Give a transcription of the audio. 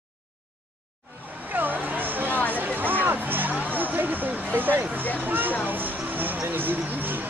Veni, vidi, vici.